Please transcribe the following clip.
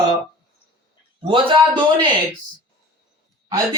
वजा 2x अधिक.